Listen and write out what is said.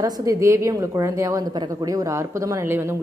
சரஸ்வதி தேவியை உங்களுக்கு குழந்தையாக வந்து பிறக்கக்கூடிய ஒரு அற்புதமான நிலை வந்து.